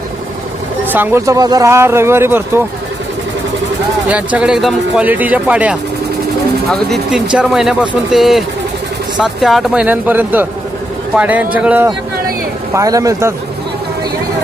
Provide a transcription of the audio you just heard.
सांगोलचा बाजार हा रविवारी भरतो. यांच्याकडे एकदम क्वालिटीच्या पाड्या, अगदी 3-4 महिन्यापासून ते 7 ते 8 महिन्यांपर्यंत पाड्या यांच्याकडं पाहायला मिळतात.